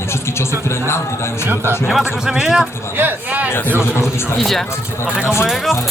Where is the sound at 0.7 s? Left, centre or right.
Left.